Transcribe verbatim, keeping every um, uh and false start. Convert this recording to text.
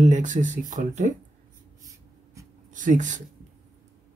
X is equal to six.